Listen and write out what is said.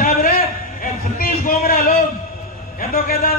रे, ए 36 गांव रा लोग, ए तो कहता।